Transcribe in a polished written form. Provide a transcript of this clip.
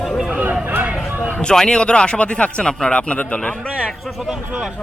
জয় নিয়ে কতটা আশাবাদী থাকছেন আপনারা আপনাদের দলের? আমরা 100% আশা।